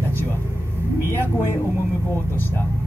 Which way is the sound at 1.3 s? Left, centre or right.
Left.